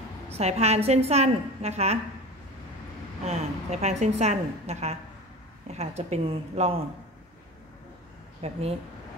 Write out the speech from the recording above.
สายพานเส้นสั้นนะคะ สายพานเส้นสั้นนะคะ เนี่ยค่ะจะเป็นร่อง แบบนี้